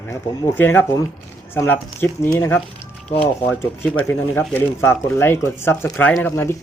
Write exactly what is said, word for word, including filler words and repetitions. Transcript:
นะครับผมโอเคนะครับผมสำหรับคลิปนี้นะครับ ก็ขอจบคลิปไว้เพียงเท่านี้ครับ อย่าลืมฝากกดไลค์กด Subscribe นะครับนะบิ๊ก.